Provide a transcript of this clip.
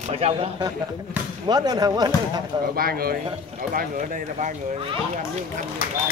Mà sao đó? Mất nữa nào, mất nữa. Đội ba người, đội ba người ở đây là ba người, tôi anh với ông Thanh.